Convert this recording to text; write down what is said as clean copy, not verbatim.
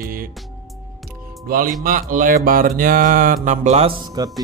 25, lebarnya 16 ke